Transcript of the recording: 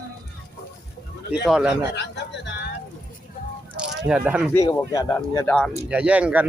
ที่ทอดแล้วนะ อย่าดันพี่ก็บอกอย่าดันอย่าดันอย่าแย่งกัน